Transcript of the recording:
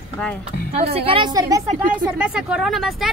Vaya. Por si quieres cerveza, acá hay cerveza Corona Master.